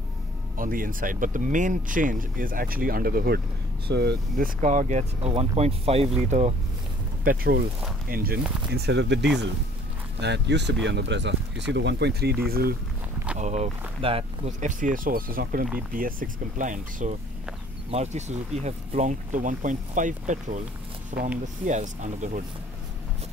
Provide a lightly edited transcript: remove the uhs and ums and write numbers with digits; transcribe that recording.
On the inside. But the main change is actually under the hood. So this car gets a 1.5 liter petrol engine instead of the diesel that used to be on the Brezza. You see, the 1.3 diesel that was FCA source is not going to be BS6 compliant. So Maruti Suzuki have plonked the 1.5 petrol from the Ciaz under the hood.